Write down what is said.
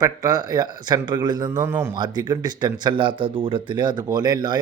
സെൻറ്ററുകളിൽ നിന്നൊന്നും അധികം ഡിസ്റ്റൻസ് അല്ലാത്ത ദൂരത്തിൽ, അതുപോലെ എല്ലാ